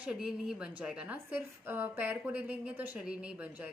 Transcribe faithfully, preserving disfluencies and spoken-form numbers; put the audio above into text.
शरीर नहीं बन जाएगा ना, सिर्फ पैर को ले लेंगे तो शरीर नहीं बन जाएगा।